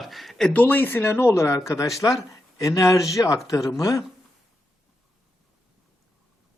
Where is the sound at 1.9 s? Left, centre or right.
Left.